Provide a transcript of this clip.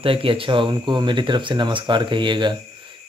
है कि अच्छा उनको मेरी तरफ से नमस्कार कहिएगा।